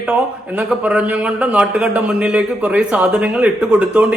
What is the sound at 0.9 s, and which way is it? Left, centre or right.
A man's voice, centre.